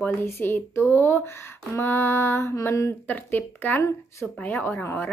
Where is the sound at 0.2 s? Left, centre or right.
Left.